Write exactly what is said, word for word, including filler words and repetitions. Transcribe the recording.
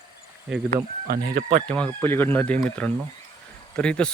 एकदम. आणि ह्याच्या पाठीमागं पलीकडं नदी आहे मित्रांनो. तर इथं.